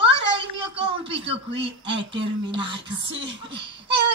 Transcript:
Ora il mio compito qui è terminato. Sì. E